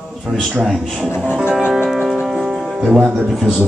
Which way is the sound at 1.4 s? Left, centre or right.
Right.